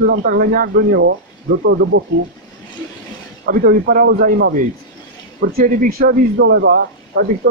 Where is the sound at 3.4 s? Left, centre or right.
Right.